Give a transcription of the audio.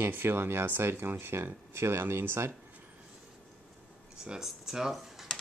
Can't feel on the outside, you can only feel it on the inside. So that's the top.